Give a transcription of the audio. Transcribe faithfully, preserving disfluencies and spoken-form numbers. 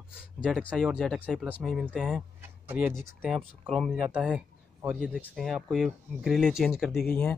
Z x आई और Z x आई plus में ही मिलते हैं। और ये देख सकते हैं आप, क्रोम मिल जाता है। और ये देख सकते हैं आपको ये ग्रिलें चेंज कर दी गई हैं।